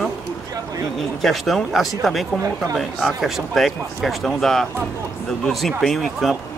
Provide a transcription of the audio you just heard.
Em questão, assim também como também a questão técnica, a questão do desempenho em campo.